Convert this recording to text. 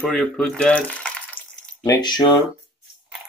Before you put that, make sure.